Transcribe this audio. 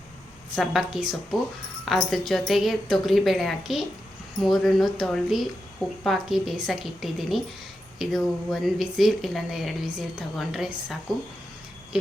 ಸಬ್ಬಕ್ಕಿ ಸೊಪ್ಪು, ಅದ್ರ ಜೊತೆಗೆ ತೊಗರಿಬೇಳೆ ಹಾಕಿ ಮೂರನ್ನು ತೊಳೆದು ಉಪ್ಪಾಕಿ ಬೇಯಿಸೋಕೆ ಇಟ್ಟಿದ್ದೀನಿ. ಇದು ಒಂದು ವಿಸಿಲ್ ಇಲ್ಲಾಂದರೆ ಎರಡು ವಿಸಿಲ್ ತಗೊಂಡ್ರೆ ಸಾಕು.